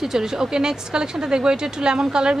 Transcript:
46। ওকে, next কালেকশনটা দেখবো। এটা একটু লেমন কালার।